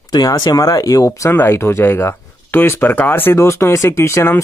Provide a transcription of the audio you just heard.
तो यहाँ से हमारा A option right हो जाएगा। तो इस प्रकार से दोस्तों ऐसे क्वेश्चन हम